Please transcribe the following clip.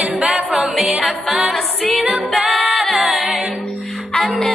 Back from me, I finally see the pattern. I